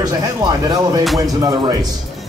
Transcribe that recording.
There's a headline that Elevate wins another race.